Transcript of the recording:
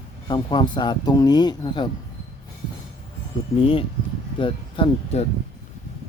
ทำความสะอาดตรงนี้นะครับ จุดนี้ ท่านจะ